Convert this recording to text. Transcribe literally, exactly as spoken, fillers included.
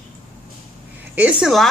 Esse